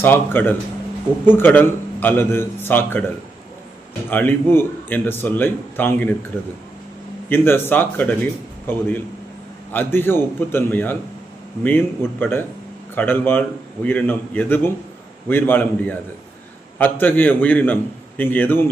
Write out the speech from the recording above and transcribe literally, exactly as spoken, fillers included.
சாக்கடல், உப்புக்கடல் அல்லது சாக்கடல் அழிவு என்ற சொல்லை தாங்கி நிற்கிறது. இந்த சாக்கடலில் பகுதியில் அதிக உப்புத்தன்மையால் மீன் உட்பட கடல்வாழ் உயிரினம் எதுவும் உயிர் வாழ முடியாது. அத்தகைய உயிரினம் இங்கு எதுவும்.